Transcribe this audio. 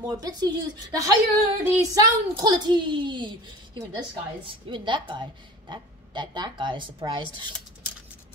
More bits you use, the higher the sound quality. Even that guy, that guy is surprised.